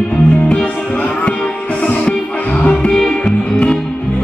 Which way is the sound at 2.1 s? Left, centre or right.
Left.